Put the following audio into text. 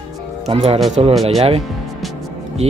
Vamos a agarrar solo la llave. Y